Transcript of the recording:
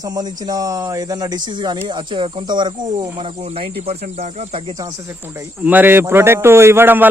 సంబంధించిన ఏదైనా డిసీజ్ కానీ కొంతవరకు మనకు 90% దాకా తగ్గే ఛాన్సెస్ ఎక్కువ ఉంటాయి. మరి ప్రొటెక్ట్ ఇవ్వడం వల్ల.